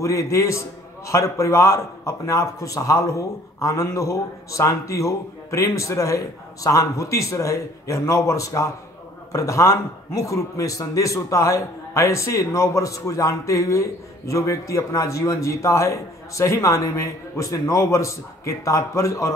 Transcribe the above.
पूरे देश, हर परिवार अपने आप खुशहाल हो, आनंद हो, शांति हो, प्रेम से रहे, सहानुभूति से रहे। यह 9 वर्ष का प्रधान मुख्य रूप में संदेश होता है। ऐसे 9 वर्ष को जानते हुए जो व्यक्ति अपना जीवन जीता है, सही मायने में उसने 9 वर्ष के तात्पर्य और।